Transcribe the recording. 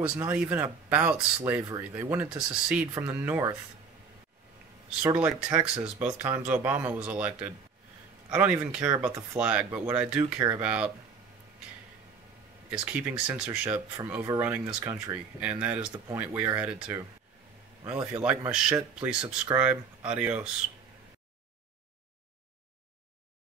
Was not even about slavery. They wanted to secede from the North. Sort of like Texas, both times Obama was elected. I don't even care about the flag, but what I do care about is keeping censorship from overrunning this country, and that is the point we are headed to. Well, if you like my shit, please subscribe. Adios.